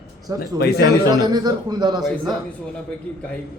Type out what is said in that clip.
Sir, नाही, पैसे आणि सोनं. जर खून झाला असेल ना पैसे आणि सोन्यापैकी काही.